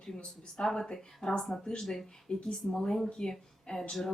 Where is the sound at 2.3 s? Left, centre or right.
Left.